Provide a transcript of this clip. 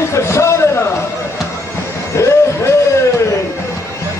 Šarena. Hej, hej!